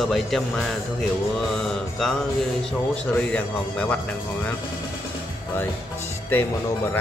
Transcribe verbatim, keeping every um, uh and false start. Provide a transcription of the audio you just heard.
bảy trăm thương hiệu có số series đàng hoàng, mã vạch đàng hoàng ha. Rồi system mono.